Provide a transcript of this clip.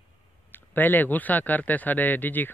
پہلے غصہ کر تے ساݙے ڈی جی۔